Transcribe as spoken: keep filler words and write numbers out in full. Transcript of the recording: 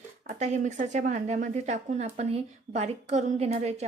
आता हे मिक्सरच्या भांड्यामध्ये टाकून आपण हे बारीक करून घेणार. याची.